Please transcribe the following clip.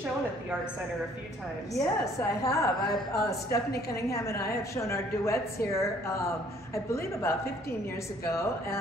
Shown at the Art Center a few times. Yes, I have. Stephanie Cunningham and I have shown our duets here, I believe about 15 years ago.